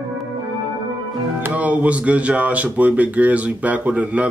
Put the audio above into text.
Yo, what's good, y'all? It's your boy Big Grizzly back with another.